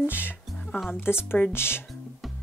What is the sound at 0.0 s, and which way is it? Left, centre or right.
A woman's voice, left.